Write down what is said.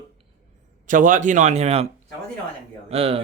เฉพาะที่นอนใช่ไหมครับ เฉพาะที่นอนอย่างเดียว เออ